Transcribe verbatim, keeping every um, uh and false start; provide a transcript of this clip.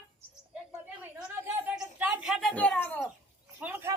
એક બે મહિનો નો થયો તો કે ચાર ખાતર જોર આવે. છોણ.